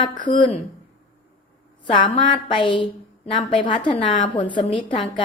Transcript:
ากขึ้น สามารถไปนำไปพัฒนาผลสัมฤทธิ์ทางก